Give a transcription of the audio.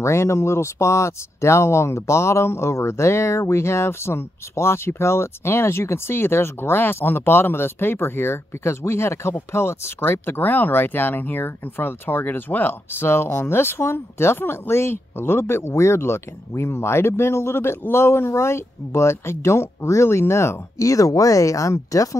Random little spots down along the bottom over there. We have some splotchy pellets. And as you can see, there's grass on the bottom of this paper here because we had a couple pellets scrape the ground right down in here in front of the target as well. So on this one, definitely a little bit weird looking. We might have been a little bit low and right, but I don't really know. Either way, I'm definitely